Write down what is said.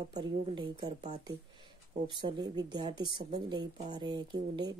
प्रयोग नहीं कर पाते। ऑप्शन ए, विद्यार्थी समझ नहीं पा रहे हैं कि उन्हें।